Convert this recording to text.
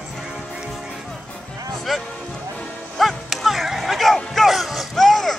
Set. Go, go! Better!